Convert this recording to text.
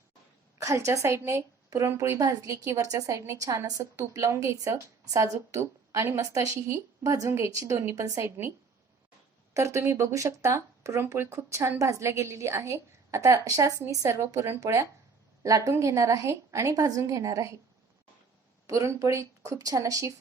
खालच्या साईडने पुरणपोळी भाजली की वरच्या साईडने छान असं तूप लावून घ्यायचं, साजूक तूप, आणि मस्त अशी ही भाजून घ्यायची दोन्ही पण साईडनी. तर तुम्ही बघू शकता पुरणपोळी खूप छान भाजल्या गेलेली आहे. आता अशाच मी सर्व पुरणपोळ्या लाटून घेणार आहे आणि भाजून घेणार आहे. पुरणपोळी खूप छान अशी.